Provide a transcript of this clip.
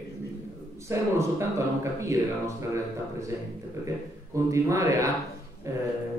Servono soltanto a non capire la nostra realtà presente, perché continuare a